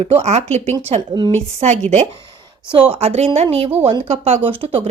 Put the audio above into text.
ಆ clipping miss ಆಗಿದೆ. So ಅದರಿಂದ ನೀವು 1 ಕಪ್ ಆಗುವಷ್ಟು ತೊಗರಿ.